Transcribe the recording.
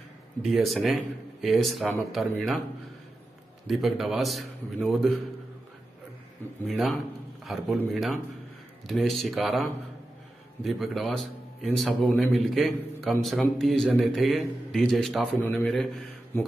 DSNA, AS Ramavatar Meena, Deepak Dawas, Vinod Meena, Harpul Meena, Dinesh Chikara, Deepak Dawas, इन सबों ने मिलके कम से कम 30 जने थे ये डीजे स्टाफ। इन्होंने मेरे।